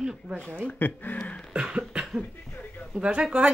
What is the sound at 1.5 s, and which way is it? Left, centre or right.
Cough, centre.